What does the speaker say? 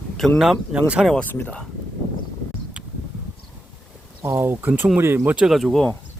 경남 양산에 왔습니다. 건축물이 멋져가지고.